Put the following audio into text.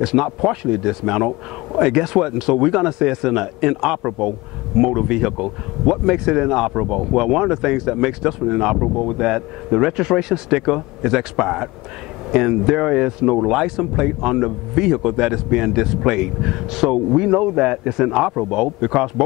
It's not partially dismantled. And guess what? And so we're going to say it's an inoperable motor vehicle. What makes it inoperable? Well, one of the things that makes this one inoperable is that the registration sticker is expired and there is no license plate on the vehicle that is being displayed. So we know that it's inoperable because both